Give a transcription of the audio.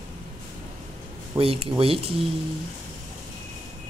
Wakey, wakey.